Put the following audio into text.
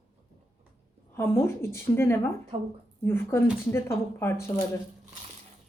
Hamur içinde ne var? Tavuk. Yufkanın içinde tavuk parçaları.